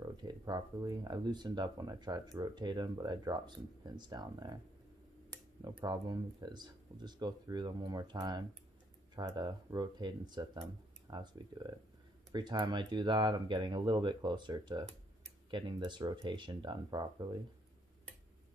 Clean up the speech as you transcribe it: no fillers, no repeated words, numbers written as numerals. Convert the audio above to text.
Rotated properly. I loosened up when I tried to rotate them, but I dropped some pins down there. No problem, because we'll just go through them one more time, try to rotate and set them as we do it. Every time I do that, I'm getting a little bit closer to getting this rotation done properly.